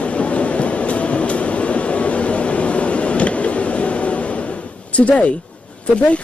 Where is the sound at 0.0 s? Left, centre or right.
Left.